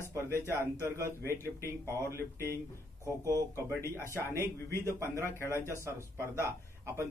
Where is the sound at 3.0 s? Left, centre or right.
Right.